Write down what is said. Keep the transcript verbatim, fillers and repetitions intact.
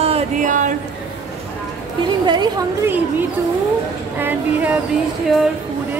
They are feeling very hungry, me too, and we have reached here food.